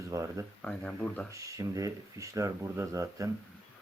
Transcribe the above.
Vardı. Aynen burada. Şimdi fişler burada zaten.